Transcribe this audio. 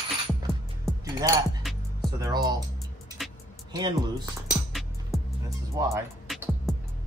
Do that so they're all hand loose, and this is why.